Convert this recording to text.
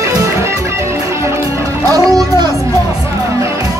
Arūnas Bosa.